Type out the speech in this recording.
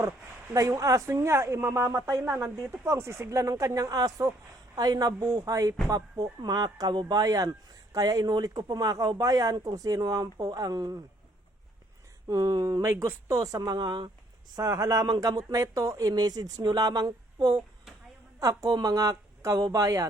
Na yung aso niya ay mamamatay na. Nandito po ang sisigla ng kanyang aso ay nabuhay pa po, mga kababayan. Kaya inulit ko po, mga kababayan, kung sino man po ang may gusto sa halamang gamot na ito, i-message nyo lamang po ako, mga kababayan.